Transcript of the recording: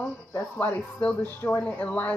That's why they still destroying it and lying.